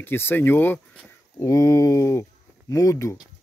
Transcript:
Aqui, senhor, o mudo.